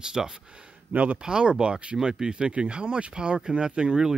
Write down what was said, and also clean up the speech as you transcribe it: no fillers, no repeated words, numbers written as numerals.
Stuff. Now the PowerBox, you might be thinking, how much power can that thing really